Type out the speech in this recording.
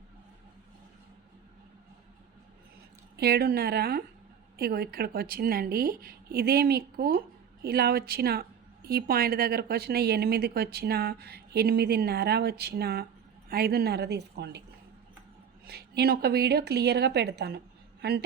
7.5 ఇగో ఇక్కడికి వచ్చిందండి. ఇదే మీకు ఇలా వచ్చిన ఈ పాయింట్ దగ్గరకు వచ్చిన 8కి వచ్చిన 8.5 వచ్చిన 5.5 తీసుకోండి. నేను ఒక వీడియో క్లియర్గా పెడతాను. అంటే.